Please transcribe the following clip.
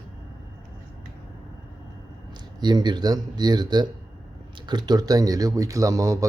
21'den, diğeri de 44'ten geliyor. Bu iki lambama.